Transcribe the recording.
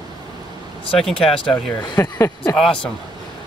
Second cast out here. It's awesome.